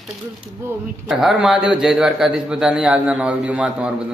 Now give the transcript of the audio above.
ગુલ્ફી બહુ મીઠી. હર મહાદેવ, જય દ્વારકાધીશ બધાને. આજના નવા વિડીયોમાં તમારું.